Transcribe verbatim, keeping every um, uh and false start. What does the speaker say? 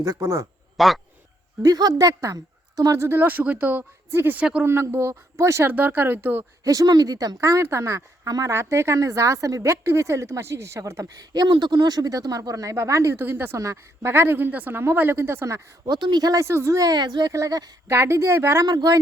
দেখবা না? বিপদ দেখতাম, তোমার যদি অসুখ হইতো, চিকিৎসা করুন লাগবো, পয়সার দরকার হইতো, হেসুম আমি দিতাম। কামের তা না, আমার হাতে কানে যা আছে আমি ব্যক্তি বেঁচে হইলে তোমার চিকিৎসা করতাম। এমন তো কোনো অসুবিধা তোমার পর নাই, বা বান্ডিও তো কিনতেছো না, বা গাড়িও কিনতেছো না, মোবাইলও কিনতেছো না। ও তুমি খেলাইছো জুয়ে জুয়ে খেলা, গাড়ি দিয়ে এবার আমার গয়।